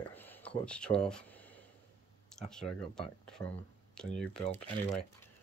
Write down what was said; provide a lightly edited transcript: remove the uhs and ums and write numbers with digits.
11:45 after I got back from the new build. Anyway,